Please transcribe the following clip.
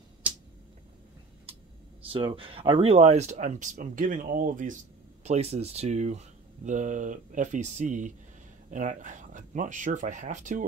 So I realized I'm giving all of these places to the FEC, and I'm not sure if I have to.